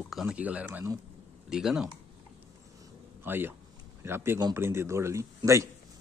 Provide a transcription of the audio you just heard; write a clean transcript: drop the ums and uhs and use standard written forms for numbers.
Tocando aqui, galera, mas não liga não. Aí, ó. Já pegou um prendedor ali. Daí.